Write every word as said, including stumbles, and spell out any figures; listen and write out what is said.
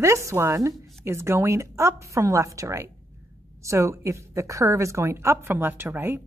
This one is going up from left to right. So if the curve is going up from left to right,